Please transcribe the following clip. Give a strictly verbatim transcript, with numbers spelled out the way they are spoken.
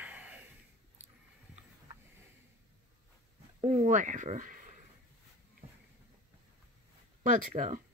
Whatever. Let's go.